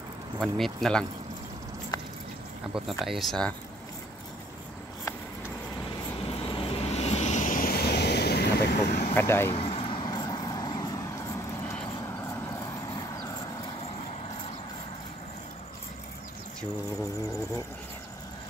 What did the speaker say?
1 minute na lang. Abot na tayo sa Nabay ko Kaday. Medyo.